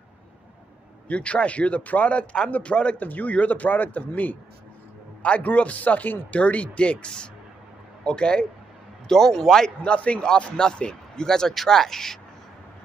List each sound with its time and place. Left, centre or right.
1.0 s a man's voice: left
3.0 s a man's voice: left
9.1 s a man's voice: centre
9.8 s a man's voice: left
10.2 s a man's voice: centre